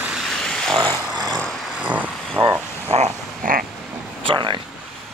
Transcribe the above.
Crni.